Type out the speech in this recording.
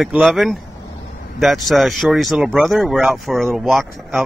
McLovin. That's Shorty's little brother. We're out for a little walk out.